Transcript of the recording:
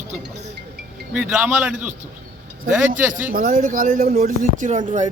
మీ డ్రామాలన్నీ చూస్తారు. దయచేసి మల్లారెడ్డి కాలేజీలో నోటీసులు ఇచ్చారు అంటారు.